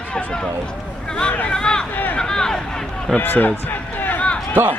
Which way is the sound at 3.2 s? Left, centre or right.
Left.